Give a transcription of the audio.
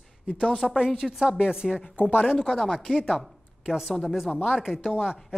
Então, só para a gente saber, assim, comparando com a da Makita, que são da mesma marca, então